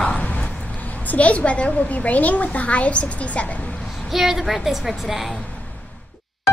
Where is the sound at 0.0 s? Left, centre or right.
Centre.